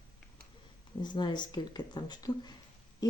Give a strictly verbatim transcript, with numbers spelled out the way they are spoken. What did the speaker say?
Не знаю, скільки там штук. І